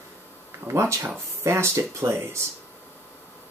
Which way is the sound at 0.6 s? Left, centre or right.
Right.